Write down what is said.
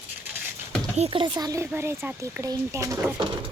इकडं चालू आहे बरेच आता इकडे इन टँकर.